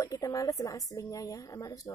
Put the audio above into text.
Kita males lah aslinya ya, males.